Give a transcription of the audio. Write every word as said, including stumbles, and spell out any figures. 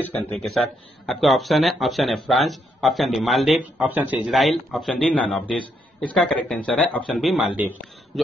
किस कंट्री के साथ? आपका ऑप्शन है option A France, option B Maldives, option C Israel, option D none of this. इसका करेक्ट आंसर है ऑप्शन बी मालदीव। जो।